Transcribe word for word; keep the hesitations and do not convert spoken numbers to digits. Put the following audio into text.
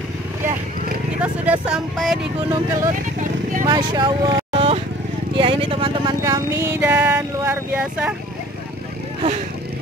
Ya, kita sudah sampai di Gunung Kelud. Masya Allah. Ya, ini teman-teman kami dan luar biasa.